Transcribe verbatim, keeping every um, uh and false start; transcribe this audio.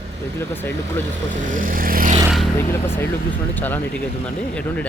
Vehicle యొక్క side look కూడా చూసుకోవచ్చు మీరు. వెహికల్ యొక్క సైడ్ లుక్ చూసుకుంటే చాలా నీట్గా అవుతుందండి. ఎటువంటి.